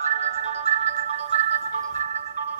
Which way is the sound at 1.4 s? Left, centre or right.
Centre.